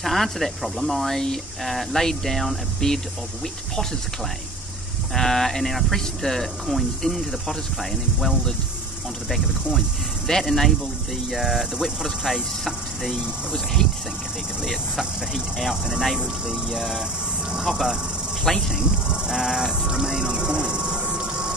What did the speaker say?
To answer that problem, I laid down a bed of wet potter's clay, and then I pressed the coins into the potter's clay and then welded onto the back of the coins. That enabled the wet potter's clay sucked it was a heat sink effectively, it sucked the heat out and enabled the copper plating to remain on the coins.